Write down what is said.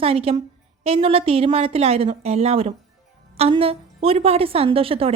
അവസാനിക്കും എന്നുള്ള തീരുമാനത്തിലായിരുന്നു എല്ലാവരും. അന്ന് ഒരുപാട് സന്തോഷത്തോടെ.